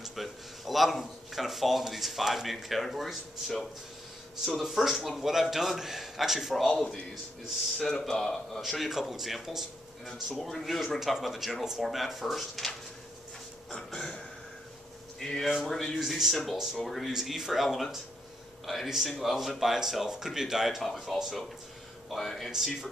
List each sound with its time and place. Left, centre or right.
0.0 s speech: centre
4.6 s a man's voice: centre
6.7 s a man's voice: centre
13.7 s a sound: centre
15.1 s a man's voice: centre